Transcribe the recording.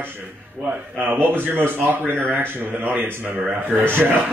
What? What was your most awkward interaction with an audience member after a show?